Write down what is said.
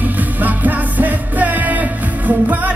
任せて。壊。